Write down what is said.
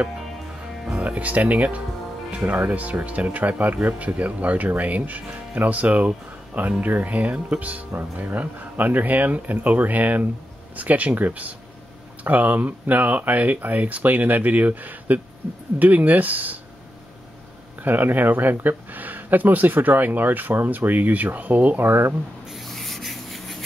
Extending it to an artist or extended tripod grip to get larger range, and also underhand, whoops, wrong way around, underhand and overhand sketching grips. Now, I explained in that video that doing this kind of underhand, overhand grip, that's mostly for drawing large forms where you use your whole arm.